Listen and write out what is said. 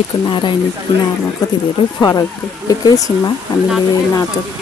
नारायणी किनारमा कति धेरै फरक। एकैछिनमा हामीले नाटक।